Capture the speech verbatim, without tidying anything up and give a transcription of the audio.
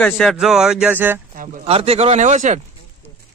શેઠ જો આવી ગયા છે આરતી કરવાની એવો શેઠ.